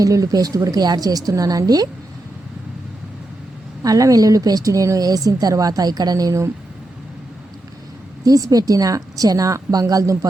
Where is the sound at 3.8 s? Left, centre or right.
Right.